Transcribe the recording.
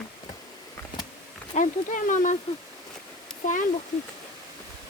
Ben tutarım ama sen bu küçük.